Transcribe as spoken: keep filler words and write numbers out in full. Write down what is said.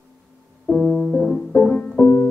(no speech)